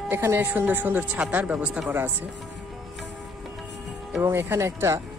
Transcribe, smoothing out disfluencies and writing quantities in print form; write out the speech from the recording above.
এখানে সুন্দর সুন্দর ছাতার ব্যবস্থা করা আছে এবং এখানে একটা